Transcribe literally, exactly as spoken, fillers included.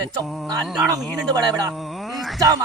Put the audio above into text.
വെച്ചോ. നല്ലോണം മീനുണ്ട് ഇവിടെ ഇവിടെ. ഇഷ്ടം.